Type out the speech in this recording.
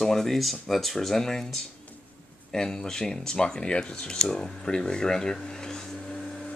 One of these, that's for Zenmaines and machines. Machina gadgets are still pretty big around here.